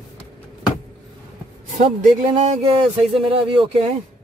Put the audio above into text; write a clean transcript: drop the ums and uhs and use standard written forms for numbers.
सब देख लेना है कि सही से मेरा अभी ओके है।